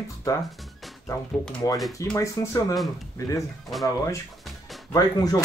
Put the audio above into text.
Tá? Tá um pouco mole aqui, mas funcionando, beleza? O analógico. Vai com o jogo.